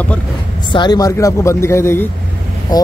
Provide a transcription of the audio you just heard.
पर सारी मार्केट आपको बंद दिखाई देगी।